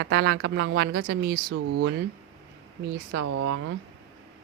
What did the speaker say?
ตารางกำลังวันก็จะมี 0 มี 2